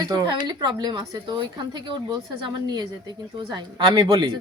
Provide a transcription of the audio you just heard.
Family problem আছে, তো ওইখান থেকে ওর বলছে যে আমার নিয়ে যেতে, কিন্তু ও যায়নি। আমি বলি।